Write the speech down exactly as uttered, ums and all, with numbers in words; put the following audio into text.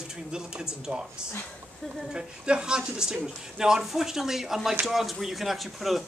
Between little kids and dogs. Okay? They're hard to distinguish. Now, unfortunately, unlike dogs where you can actually put a